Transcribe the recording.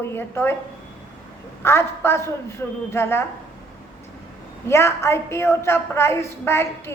येतोय, आजपासून सुरू झाला. या IPOचा प्राईस बँड.